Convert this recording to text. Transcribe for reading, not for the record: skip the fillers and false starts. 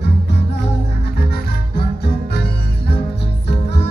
Cuando bailan.